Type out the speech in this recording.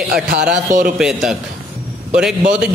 1800 रुपये तक। और एक बहुत ही